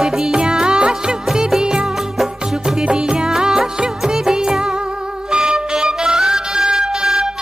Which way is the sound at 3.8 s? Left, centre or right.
Centre.